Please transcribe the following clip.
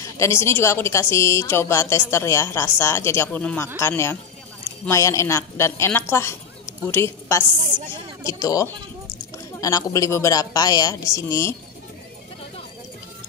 Dan di sini juga aku dikasih coba tester ya rasa, jadi aku makan ya. Lumayan enak dan enak lah, gurih pas gitu. Dan aku beli beberapa ya di sini.